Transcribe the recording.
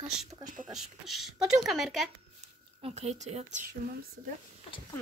Pokaż, pokaż, pokaż, pokaż. Poczym kamerkę. Okej, to ja trzymam sobie. Poczym kamerkę.